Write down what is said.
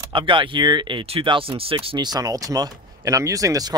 I've got here a 2006 Nissan Altima, and I'm using this car.